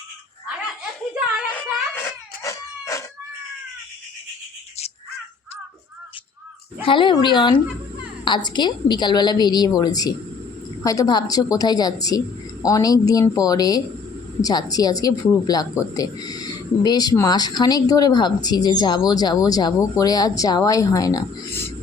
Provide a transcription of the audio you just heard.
Hello everyone, আজকে বিকালবেলা বেরিয়ে পড়েছি। হয়তো ভাবছো কোথায় যাচ্ছি। অনেক দিন পরে যাচ্ছি আজকে ভুরু প্লাক করতে। বেশ মাসখানেক ধরে ভাবছি যে যাব যাব যাব করে আর যাওয়াই হয় না।